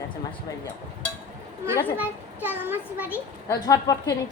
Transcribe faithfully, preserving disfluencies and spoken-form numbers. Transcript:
আছে, মাসির বাড়ি যাবো, ঠিক আছে? চলো মাসি বাড়ি। তাহলে ঝটপট খেয়ে নিতে।